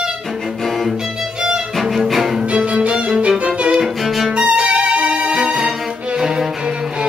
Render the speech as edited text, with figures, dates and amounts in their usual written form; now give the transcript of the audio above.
(no speech)